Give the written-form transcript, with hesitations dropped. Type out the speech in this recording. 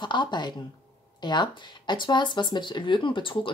Verarbeiten. Ja, etwas, was mit Lügen, Betrug